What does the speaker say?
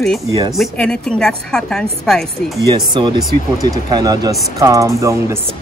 Yes. With anything that's hot and spicy. Yes, so the sweet potato kind of just calm down the